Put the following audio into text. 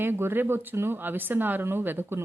గొర్రెబొచ్చును అవిసెనారును వెదకును.